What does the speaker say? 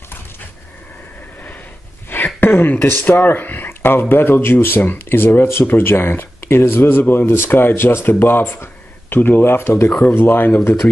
The star of Betelgeuse is a red supergiant. It is visible in the sky just above, to the left of the curved line of the three